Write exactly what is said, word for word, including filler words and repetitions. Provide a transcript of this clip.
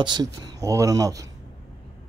That's it. Over and out.